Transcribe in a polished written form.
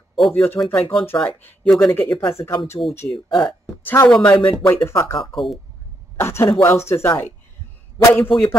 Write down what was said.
of your twin flame contract, you're going to get your person coming towards you. Tower moment, wake the fuck up call. I don't know what else to say. Waiting for your